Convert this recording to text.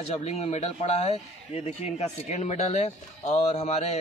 Javelin में medal पड़ा है, ये देखिए इनका सेकेंड मेडल है। और हमारे।